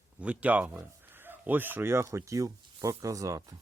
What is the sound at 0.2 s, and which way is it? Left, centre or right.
Speech, right.